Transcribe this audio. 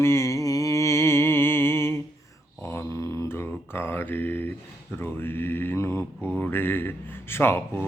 অন্ধকারে রইনু পড়ে।